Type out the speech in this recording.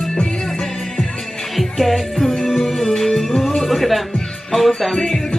Get cool. Look at them. All of them.